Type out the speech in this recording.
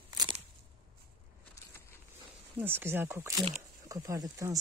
Nasıl güzel kokuyor kopardıktan.